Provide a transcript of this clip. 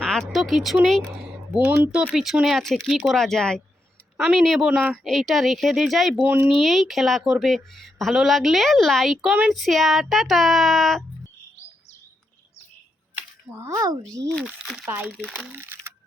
আর তো কিছু নেই, বোন তো পিছনে আছে, কি করা যায়? আমি নেব না, এইটা রেখে দিয়ে যাই, বোন নিয়েই খেলা করবে। ভালো লাগলে like, comment, share, tata. Wow, Rings কি পাই দেখি।